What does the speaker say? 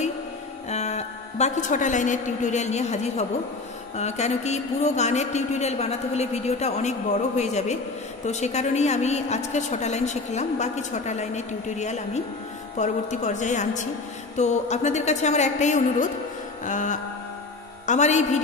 বাকি ছটা লাইনের টিউটোরিয়াল নিয়ে হাজির হব, কেন কি পুরো গানের টিউটোরিয়াল বানাতে হলে ভিডিওটা অনেক বড় হয়ে যাবে। তো সে কারণেই আমি আজকের ছটা লাইন শিখলাম, বাকি ছটা লাইনের টিউটোরিয়াল আমি পরবর্তী পর্যায়ে আনছি। তো আপনাদের কাছে আমার একটাই অনুরোধ, আমার এই ভিডিও।